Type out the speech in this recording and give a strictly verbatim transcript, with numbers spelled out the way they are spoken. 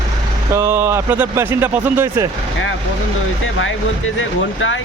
তো আপনাদের মেশিনটা পছন্দ হয়েছে? হ্যাঁ, পছন্দ হয়েছে। ভাই বলছে যে ঘন্টায়।